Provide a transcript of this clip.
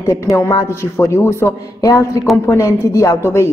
Pneumatici fuori uso e altri componenti di autoveicoli.